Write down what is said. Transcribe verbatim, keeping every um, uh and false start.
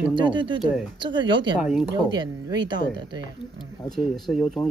对对对对，这个有点有点味道的，对呀，嗯，而且也是有种。